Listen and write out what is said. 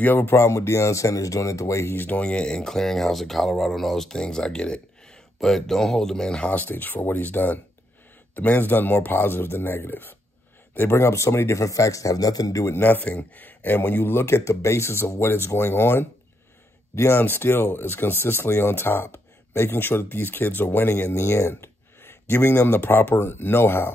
If you have a problem with Deion Sanders doing it the way he's doing it and clearing house in Colorado and all those things, I get it. But don't hold the man hostage for what he's done. The man's done more positive than negative. They bring up so many different facts that have nothing to do with nothing. And when you look at the basis of what is going on, Deion still is consistently on top, making sure that these kids are winning in the end, giving them the proper know-how.